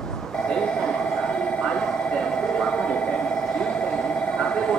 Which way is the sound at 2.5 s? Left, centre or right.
Centre.